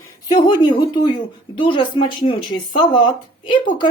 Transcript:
Сьогодні готую дуже смачнючий салат і покажу.